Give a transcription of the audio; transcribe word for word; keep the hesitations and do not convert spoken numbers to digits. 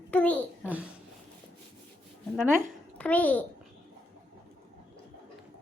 Three. ആ, എന്താണ്? Three.